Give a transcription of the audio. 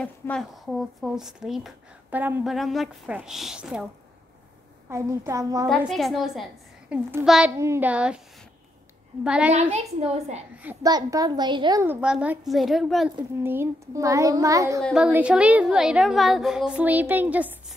My whole full sleep, but I'm like fresh still. I need to. I'm always That makes no sense. But no. But that makes no sense. But later, but literally later, my sleeping just.